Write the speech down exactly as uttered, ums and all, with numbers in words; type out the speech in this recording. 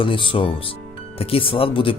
Соус. Такий салат буде.